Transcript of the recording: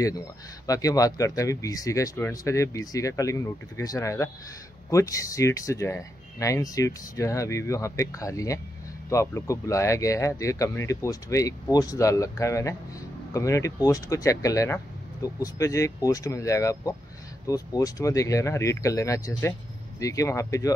दे दूंगा। बाकी हम बात करते हैं अभी बीसीए का स्टूडेंट्स का। जो बीसीए का कल एक नोटिफिकेशन आया था, कुछ सीट्स जो हैं 9 सीट्स जो हैं अभी भी वहाँ पे खाली हैं, तो आप लोग को बुलाया गया है। देखिए कम्युनिटी पोस्ट पे एक पोस्ट डाल रखा है मैंने, कम्युनिटी पोस्ट को चेक कर लेना, तो उस पर जो एक पोस्ट मिल जाएगा आपको, तो उस पोस्ट में देख लेना, रीड कर लेना अच्छे से। देखिए वहाँ पे जो